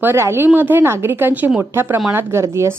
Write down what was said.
व रॅलीमध्ये नागरिकांची मोठ्या प्रमाणात गर्दी असते.